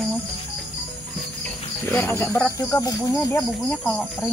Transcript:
Biar agak berat juga bubunya, dia bubunya kalau.